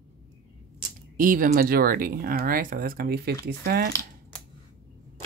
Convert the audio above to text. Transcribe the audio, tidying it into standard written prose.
Even majority. All right, so that's going to be 50 cents.